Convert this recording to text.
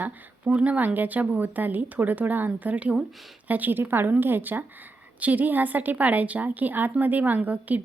पूर्ण वांग्याच्या भोवताली थोडं थोडं अंतर ठेवून ह्या चिरी पाडून घ्यायच्या. चिरी ह्यासाठी पाडायच्या की आतमध्ये वांगं.